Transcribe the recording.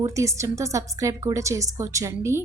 పూర్తి ఇష్టంతో సబ్స్క్రైబ్ కూడా చేసుకోవచ్చండి.